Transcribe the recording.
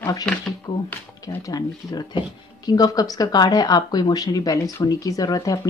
Option 3 को क्या जानने की ज़रूरत है? King of cups का कार्ड है, आपको इमोशनली बैलेंस होने की ज़रूरत है, अपने।